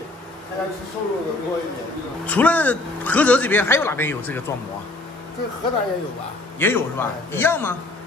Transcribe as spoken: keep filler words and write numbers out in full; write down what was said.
看看吃瘦肉的多一点。除了菏泽这边，还有哪边有这个壮馍？这个河南也有吧？也有是吧？一样吗？